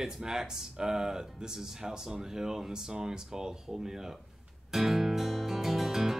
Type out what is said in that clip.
It's Max. This is House on the Hill, and this song is called Hold Me Up.